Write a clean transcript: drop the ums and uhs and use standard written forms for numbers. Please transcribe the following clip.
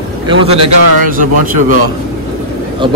And with the Nagara is a bunch of